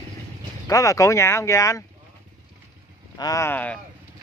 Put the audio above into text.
Có bà cụ nhà không vậy anh? À.